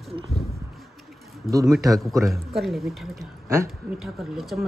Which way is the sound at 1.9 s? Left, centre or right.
Centre.